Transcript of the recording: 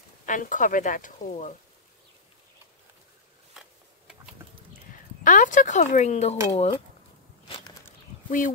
And cover that hole. After covering the hole, we